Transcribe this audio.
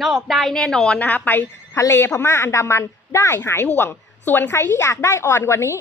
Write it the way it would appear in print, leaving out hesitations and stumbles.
นอกได้แน่นอนนะคะ ไปทะเลพม่าอันดามันได้หายห่วง ส่วนใครที่อยากได้อ่อนกว่านี้